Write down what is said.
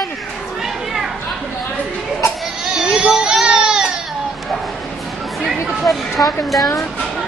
Can you go in there? See if you can try to talk him down.